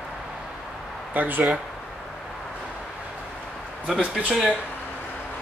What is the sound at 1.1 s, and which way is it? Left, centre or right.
Speech, right.